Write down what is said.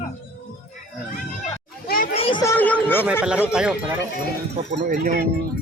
Okay, so yung Yo, may palaro tayo, palaro. Yung pupunuin yung